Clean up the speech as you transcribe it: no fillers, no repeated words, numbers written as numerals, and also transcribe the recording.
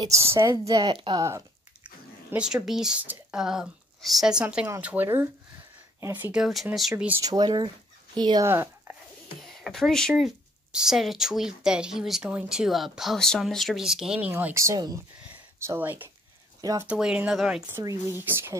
It said that MrBeast said something on Twitter, and if you go to MrBeast's Twitter, he, I'm pretty sure he said a tweet that he was going to post on MrBeast Gaming, like, soon. So, like, we don't have to wait another, like, 3 weeks, because